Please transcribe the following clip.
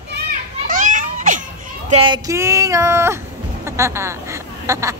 Tequinho!